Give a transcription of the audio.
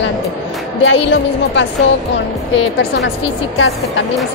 De ahí lo mismo pasó con personas físicas que también nos